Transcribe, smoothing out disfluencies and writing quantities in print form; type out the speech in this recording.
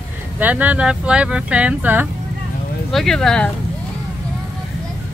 Banana flavor Fanta. Look at that.